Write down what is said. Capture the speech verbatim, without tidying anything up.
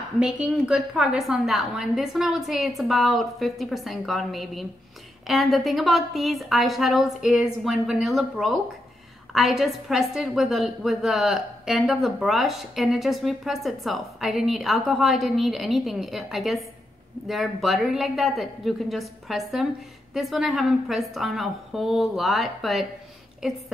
Making good progress on that one. This one I would say it's about fifty percent gone maybe. And the thing about these eyeshadows is when Vanilla broke, I just pressed it with a with the end of the brush and it just repressed itself. I didn't need alcohol, I didn't need anything. It, I guess they're buttery like that, that you can just press them. This one I haven't pressed on a whole lot, but it's